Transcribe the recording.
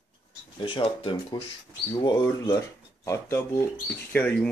Eşe attığım kuş yuva ördüler. Hatta bu iki kere yumurta.